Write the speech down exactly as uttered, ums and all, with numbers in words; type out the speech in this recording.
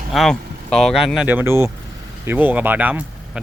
เอาต่อกันนะ เดี๋ยวมาดู รีโวกระบะดำ